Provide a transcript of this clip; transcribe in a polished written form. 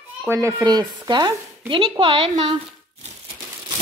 Quelle fresche. Vieni qua, Emma.